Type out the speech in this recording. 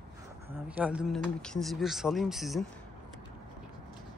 Abi geldim dedim ikinizi bir salayım sizin.